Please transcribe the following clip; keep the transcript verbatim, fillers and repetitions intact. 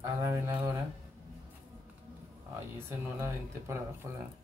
A la veladora. Ay, ese no la aventé para abajo la...